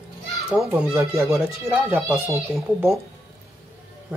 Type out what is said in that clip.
Então vamos aqui agora tirar, já passou um tempo bom.